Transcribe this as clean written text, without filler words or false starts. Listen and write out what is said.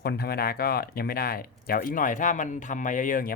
คนธรรมดาก็ยังไม่ได้ เดี๋ยวอีกหน่อยถ้ามันทำมาเยอะๆอย่างเงี้ย